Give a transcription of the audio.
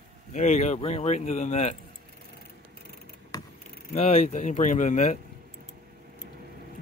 There you go. Bring it right into the net. No, you bring him to the net.